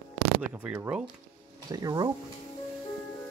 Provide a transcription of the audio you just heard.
You looking for your rope? Is that your rope?